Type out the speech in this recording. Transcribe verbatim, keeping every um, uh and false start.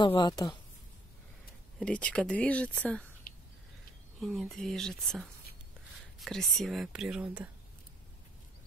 Речка движется и не движется. Красивая природа.